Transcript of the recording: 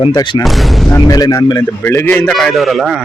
ಬಂದ ತಕ್ಷಣ ನನ್ನ ಮೇಲೆ ನನ್ನ ಮೇಲೆ ಅಂತ ಬೆಳಗ್ಗೆಯಿಂದ ಕಾಯ್ದವರಲ್ಲ.